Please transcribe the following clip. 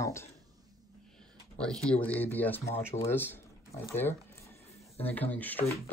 Out right here where the ABS module is, right there, and then coming straight